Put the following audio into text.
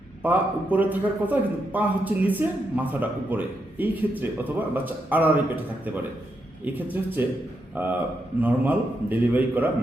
পা উপরে থাকার কথা, কিন্তু পা হচ্ছে নিচে, মাথাটা উপরে। এই ক্ষেত্রে অথবা বাচ্চা আড়াআড়ি পেটে থাকতে পারে। এই ক্ষেত্রে হচ্ছে নর্মাল ডেলিভারি করা।